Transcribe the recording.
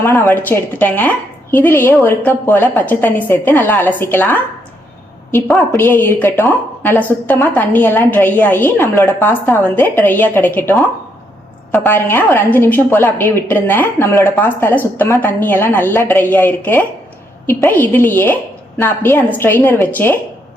நான் வடித்து எடுத்துட்டேங்க. இதுலேயே ஒரு கப் போல் பச்சை தண்ணி சேர்த்து நல்லா அலசிக்கலாம். இப்போ அப்படியே இருக்கட்டும். நல்லா சுத்தமாக தண்ணியெல்லாம் ட்ரை ஆகி நம்மளோட பாஸ்தா வந்து ட்ரையாக கிடைக்கட்டும். இப்போ பாருங்கள், ஒரு 5 நிமிஷம் போல் அப்படியே விட்டுருந்தேன். நம்மளோட பாஸ்தால சுத்தமாக தண்ணியெல்லாம் நல்லா ட்ரை ஆயிருக்கு. இப்போ இதுலேயே நான் அப்படியே அந்த ஸ்ட்ரெயினர் வச்சு